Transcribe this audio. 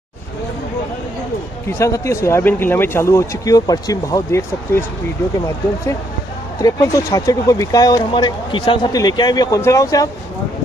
किसान साथी, सोयाबीन की नीलामी चालू हो चुकी है और पर्ची भाव देख सकते हैं इस वीडियो के माध्यम से। 5366 रुपये बिका है। और हमारे किसान साथी लेके आए भैया, कौन से गांव से आप?